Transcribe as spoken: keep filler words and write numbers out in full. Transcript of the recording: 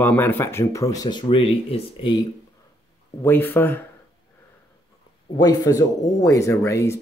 Our manufacturing process really is a wafer. Wafers are always arrays.